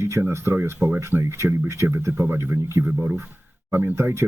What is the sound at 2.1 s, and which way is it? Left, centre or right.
Speech, right.